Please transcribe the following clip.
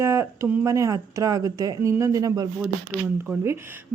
ತುಂಬಾ ಹತ್ತಿರ ಆಗುತ್ತೆ, ಇನ್ನೊಂದು ದಿನ ಬರ್ಬೋದಿತ್ತು ಅಂದ್ಕೊಂಡ್ವಿ.